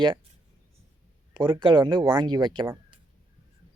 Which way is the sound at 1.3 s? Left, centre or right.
Centre.